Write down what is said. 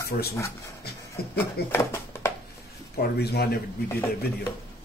First week. Part of the reason why I never redid that video.